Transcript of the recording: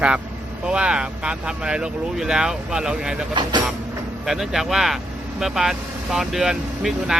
ครับ เพราะว่าการทำอะไรเราก็รู้อยู่แล้วว่าเรายังไงเราก็ต้องทำแต่เนื่องจากว่าเมื่อตอนเดือนมิถุนา